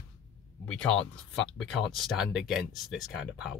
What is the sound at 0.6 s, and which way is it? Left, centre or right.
Speech, centre.